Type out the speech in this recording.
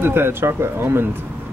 It's that chocolate almond.